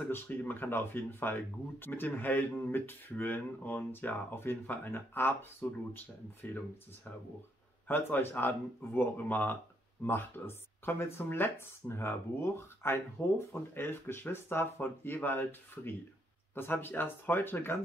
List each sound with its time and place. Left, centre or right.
0.0 s speech: left
8.2 s speech: left